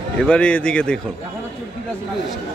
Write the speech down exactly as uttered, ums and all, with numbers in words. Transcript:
এবারে এদিকে দেখুন।